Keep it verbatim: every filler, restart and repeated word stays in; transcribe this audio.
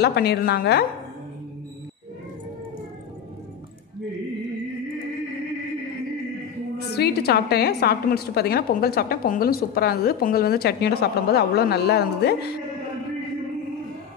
பண்ணியிருந்தாங்க. ஸ்வீட்டு சாப்பிட்டேன். சாப்பிட்டு முடிச்சுட்டு பார்த்தீங்கன்னா பொங்கல் சாப்பிட்டேன். பொங்கலும் சூப்பராக இருந்தது. பொங்கல் வந்து சட்னியோட சாப்பிடும்போது அவ்வளோ நல்லா இருந்தது.